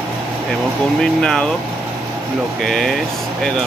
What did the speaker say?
Hemos culminado lo que es el